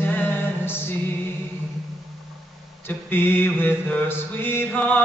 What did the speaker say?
Tennessee to be with her sweetheart.